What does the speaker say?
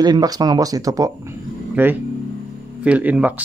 Fill in box mga boss, ito po. Okay? Fill in box.